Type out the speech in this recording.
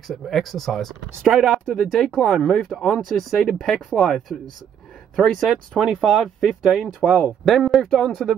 exercise. Straight after the decline, moved on to seated pec fly. 3 sets, 25, 15, 12. Then moved on to the